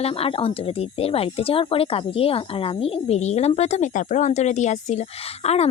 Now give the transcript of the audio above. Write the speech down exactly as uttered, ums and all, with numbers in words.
আর অন্তরাদিদের বাড়িতে যাওয়ার পরে কাবেরী আর আমি বেরিয়ে গেলাম প্রথমে, তারপরে অন্তরাদি আসছিলো। আর।